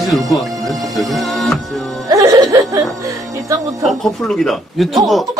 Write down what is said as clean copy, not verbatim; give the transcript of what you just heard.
울것 같은데 갑자기? 안녕하세요. 입장부터. 커플룩이다. 유튜버.